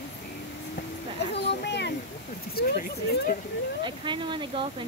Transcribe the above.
It's a little man. I kind of want to go up and